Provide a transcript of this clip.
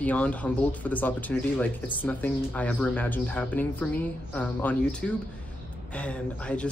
Beyond humbled for this opportunity. Like, it's nothing I ever imagined happening for me on YouTube. And I